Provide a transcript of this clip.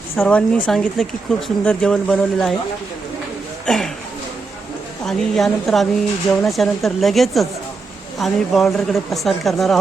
सर्वांनी सांगितलं की खूप सुंदर जेवण बनवलेलं आहे. आणि यानंतर आम्ही जेवणाच्या नंतर लगेचच आम्ही बॉर्डरकडे प्रस्थान करणार आहोत.